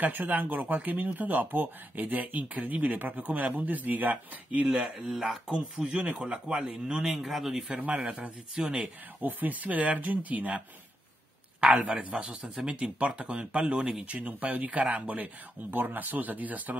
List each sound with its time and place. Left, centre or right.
0.0 s speech: right
4.6 s speech: centre
6.0 s speech: right
7.2 s speech: centre
7.7 s speech: right
8.6 s speech: right
9.2 s speech: right
11.6 s speech: right
12.5 s speech: centre
14.0 s speech: right
14.4 s speech: right
15.7 s speech: right